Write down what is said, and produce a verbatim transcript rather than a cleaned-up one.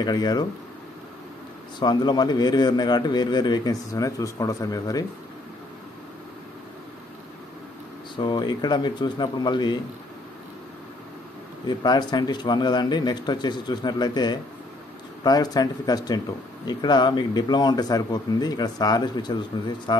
అడిగారు. సో అందులో మళ్ళీ వేరు వేరు ఉన్నాయి కాబట్టి వేరు వేరు వేకెన్సీస్ ఉన్నాయి, చూసుకోండి సార్ మీరు ఒకసారి. సో ఇక్కడ మీరు చూసినప్పుడు మళ్ళీ ఇది project scientist one కదండి. నెక్స్ట్ వచ్చేసి చూసినట్లయితే project scientific assistant. ఇక్కడ మీకు డిప్లొమా ఉంటే సరిపోతుంది. ఇక్కడ సాలరీస్ ఇచ్చారు చూసుకుంటే.